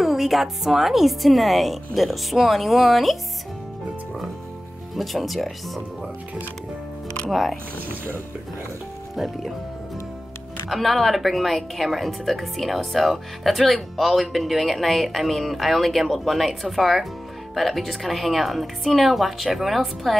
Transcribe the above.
We got Swannies tonight. Little Swanny Wannies. That's mine. Which one's yours? On the left, kissing you. Why? Because he's got a bigger head. Love you. I'm not allowed to bring my camera into the casino, so that's really all we've been doing at night. I mean, I only gambled one night so far, but we just kind of hang out in the casino, watch everyone else play.